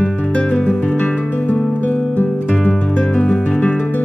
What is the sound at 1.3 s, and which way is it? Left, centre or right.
Music, left.